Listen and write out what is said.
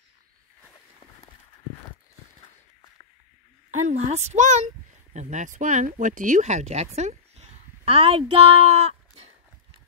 And last one. And last one. What do you have, Jackson? I've got.